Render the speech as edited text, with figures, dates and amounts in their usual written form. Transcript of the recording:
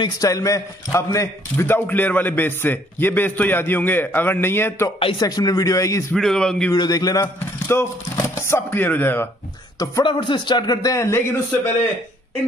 Style में अपने without layer वाले बेस से। ये बेस तो याद ही होंगे, अगर नहीं है तो आई सेक्शन में वीडियो आएगी, इस वीडियो के बाद उनकी वीडियो देख लेना तो सब क्लियर हो जाएगा। तो फटाफट से स्टार्ट करते हैं, लेकिन उससे पहले।